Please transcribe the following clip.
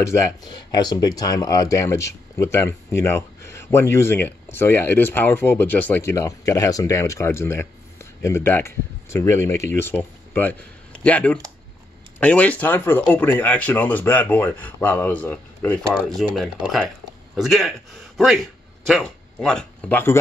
That have some big time damage with them, you know, when using it. So yeah, it is powerful, but just like, you know, gotta have some damage cards in there in the deck to really make it useful. But yeah, dude. Anyways, time for the opening action on this bad boy. Wow, that was a really far zoom in. Okay, let's get it. 3, 2, 1. Bakugan.